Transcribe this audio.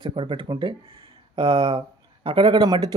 పెట్టుకుంటే అక్కడక్కడ మట్టి.